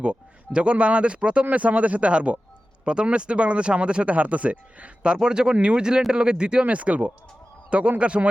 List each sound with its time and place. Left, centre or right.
0.0 s speech: right
1.5 s speech: right
5.0 s speech: centre
6.7 s speech: right